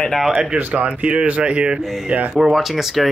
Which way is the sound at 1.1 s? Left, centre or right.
Right.